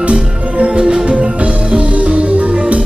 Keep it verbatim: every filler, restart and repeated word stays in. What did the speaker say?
(no speech)